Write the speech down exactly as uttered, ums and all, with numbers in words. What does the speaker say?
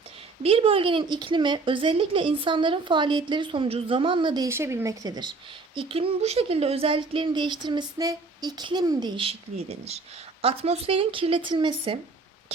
Bir bölgenin iklimi özellikle insanların faaliyetleri sonucu zamanla değişebilmektedir. İklimin bu şekilde özelliklerini değiştirmesine iklim değişikliği denir. Atmosferin kirletilmesi,